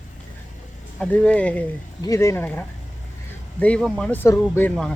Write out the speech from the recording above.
அதுவே கீதைன்னு நினைக்கிறேன். தெய்வம் மனுஷ ரூபேன்வாங்க.